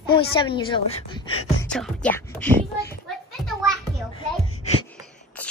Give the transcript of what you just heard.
Only 7 years old. So, yeah. Let's get the wacky, okay?